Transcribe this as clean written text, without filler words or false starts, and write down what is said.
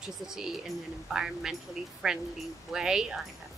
Electricity in an environmentally friendly way. I have